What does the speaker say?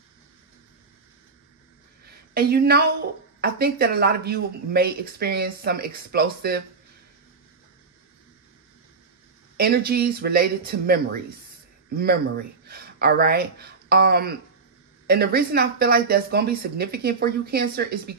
And you know, I think that a lot of you may experience some explosive energies related to memories. Memory. All right. And the reason I feel like that's going to be significant for you, Cancer, is because